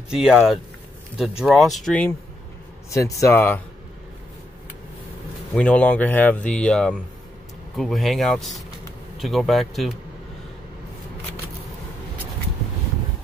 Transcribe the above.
The draw stream, since we no longer have the Google Hangouts to go back to.